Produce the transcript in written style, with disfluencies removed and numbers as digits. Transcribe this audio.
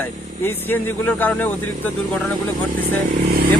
এই সিএনজিগুলোর কারণে অতিরিক্ত দুর্ঘটনাগুলো ঘটতেছে।